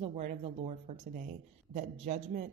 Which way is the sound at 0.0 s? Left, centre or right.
Centre.